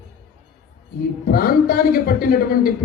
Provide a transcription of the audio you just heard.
ఈ ప్రాంతానికి పట్టినటువంటి.